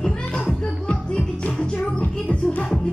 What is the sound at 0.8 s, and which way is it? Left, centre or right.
Music, left.